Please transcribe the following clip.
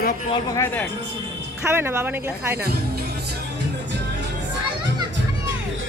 অল্প খায় দেখ। খাবে না বাবা, এগুলো খায় না।